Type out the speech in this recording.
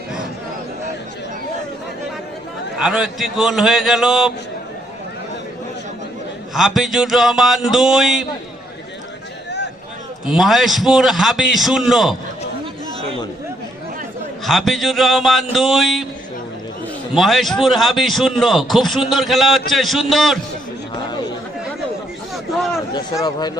আরো একটি গোল হয়ে গেল। হাফিজুর রহমান 2, মহেশপুর হাবি 0। হাফিজুর রহমান 2, মহেশপুর হাবি 0। খুব সুন্দর খেলা হচ্ছে, সুন্দর। যশোর।